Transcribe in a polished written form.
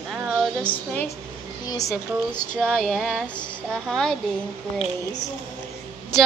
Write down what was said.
Out of space, you suppose dry as a hiding place.